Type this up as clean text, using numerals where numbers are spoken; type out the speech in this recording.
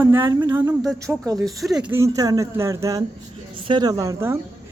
Nermin Hanım da çok alıyor. Sürekli internetlerden, seralardan.